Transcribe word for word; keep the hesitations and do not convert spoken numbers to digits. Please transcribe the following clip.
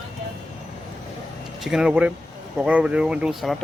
চিকেনের ওপরে পকোড়ার উপরে যেরকম একটু স্যালাড।